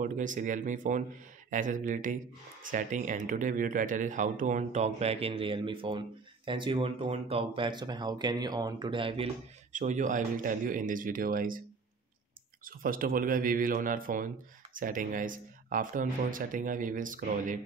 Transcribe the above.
Guys, Realme phone accessibility setting, and today video title is how to on TalkBack in Realme phone. Friends, you want to on TalkBack, so how can you on? Today I will show you, I will tell you in this video guys. So first of all guys, we will on our phone setting guys. After on phone setting guys, we will scroll it.